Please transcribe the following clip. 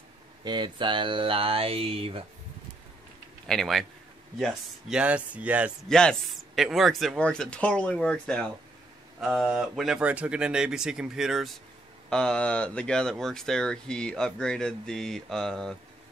It's alive. Anyway, yes, yes, yes, yes! It works, it works, it totally works now. Whenever I took it into ABC Computers, the guy that works there, he upgraded the